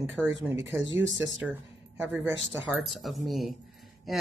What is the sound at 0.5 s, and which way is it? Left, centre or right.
Speech, centre.